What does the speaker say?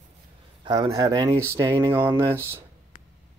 Haven't had any staining on this.